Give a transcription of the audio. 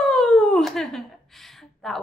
That